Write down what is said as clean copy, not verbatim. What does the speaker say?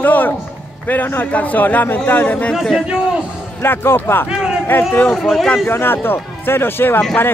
Pero no alcanzó, lamentablemente. La copa, el triunfo, el campeonato se lo llevan para